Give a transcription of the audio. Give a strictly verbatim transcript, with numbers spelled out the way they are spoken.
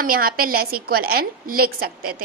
हम यहाँ पे less equal N लिख सकते थे।